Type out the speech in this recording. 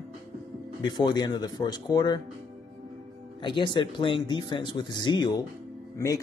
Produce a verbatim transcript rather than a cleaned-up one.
before the end of the first quarter. I guess that playing defense with zeal makes